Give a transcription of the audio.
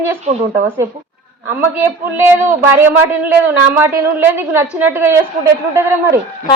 చేసుకుంటుంటావా చెప్పు? అమ్మకి ఎప్పుడు లేదు, భార్య మాటిని లేదు, నా మాటిని లేదు, నీకు నచ్చినట్టుగా చేసుకుంటే ఎట్లుంటుందిరా మరి?